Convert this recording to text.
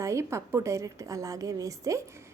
పప్పు డైరెక్ట్ అలాగే వేస్తే.